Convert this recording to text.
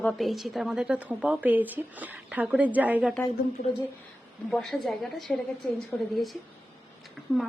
পেয়েছি, তার মধ্যে একটা থোপাও পেয়েছি। ঠাকুরের জায়গাটা একদম পুরো যে বসার জায়গাটা সেটাকে চেঞ্জ করে দিয়েছি। মা।